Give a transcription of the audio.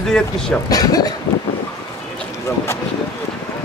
%70 yap.